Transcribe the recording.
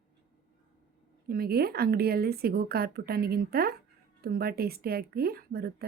ನಿಮಗೆ ಅಂಗಡಿಯಲ್ಲಿ ಸಿಗೋ ಖಾರ ಪುಟಾಣಿಗಿಂತ ತುಂಬ ಟೇಸ್ಟಿಯಾಗಿ ಬರುತ್ತೆ.